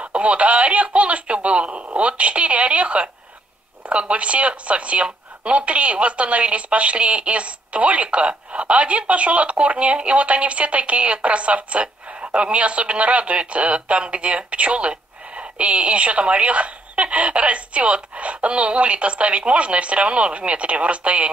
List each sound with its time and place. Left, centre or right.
0.0 s a woman's voice: right